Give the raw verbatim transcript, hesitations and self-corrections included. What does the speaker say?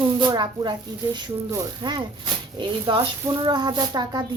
সুন্দর আপুরা, কি যে সুন্দর। হ্যাঁ, এই দশ পনেরো হাজার টাকা দিয়ে।